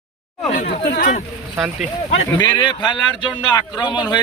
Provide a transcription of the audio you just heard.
শান্তি। মেরে ফেলার জন্য আক্রমণ হয়ে।